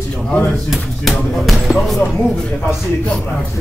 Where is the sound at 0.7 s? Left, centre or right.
Centre.